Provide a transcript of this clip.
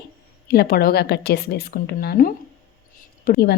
ఇలా పొడవుగా కట్ చేసి వేసుకుంటున్నాను. ఇప్పుడు.